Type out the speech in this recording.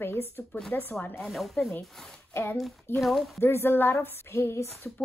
Space to put this one and open it. And you know, there's a lot of space to put.